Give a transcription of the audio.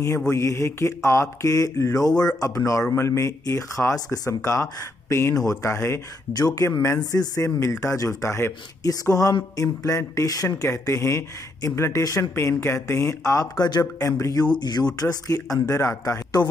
है वो ये है कि आपके लोअर अबनॉर्मल में एक ख़ास किस्म का पेन होता है जो कि मेंसेस से मिलता जुलता है। इसको हम इम्प्लांटेशन कहते हैं, इम्प्लांटेशन पेन कहते हैं। आपका जब एम्ब्रियो यूट्रस के अंदर आता है तो।